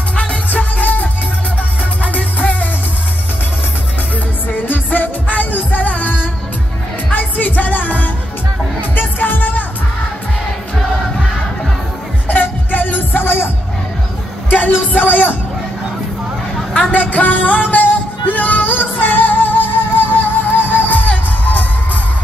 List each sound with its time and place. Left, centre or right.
0.1 s music: left
0.5 s music: left
2.1 s music: left
4.5 s music: left
12.3 s music: left
14.5 s music: left
16.8 s a sound: left
17.6 s music: left